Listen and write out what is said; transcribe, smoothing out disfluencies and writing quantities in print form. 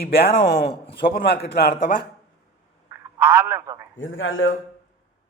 ఈ బేరం సూపర్ మార్కెట్లో ఆడతావా? ఆడలేం స్వామి. ఎందుకు ఆడలేవు?